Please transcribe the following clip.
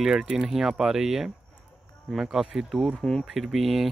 Clarity नहीं आ पा रही है, मैं काफ़ी दूर हूँ, फिर भी।